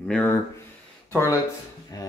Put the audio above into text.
Mirror, toilet,